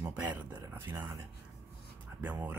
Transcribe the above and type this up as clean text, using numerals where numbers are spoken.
Perdere la finale. Abbiamo